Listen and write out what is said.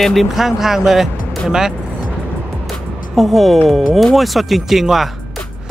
ริมข้างทางเลยเห็นไหม โอ้โห สดจริงๆว่ะ